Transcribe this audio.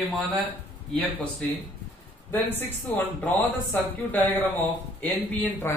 முக்கியமான year question. Then sixth one, draw the circuit diagram of NPN.